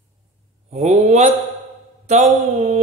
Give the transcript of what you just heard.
هو التواب.